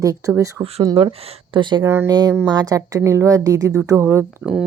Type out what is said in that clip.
দেখতেও বেশ খুব সুন্দর। তো সে কারণে মা চারটে নিল আর দিদি দুটো হলুদ।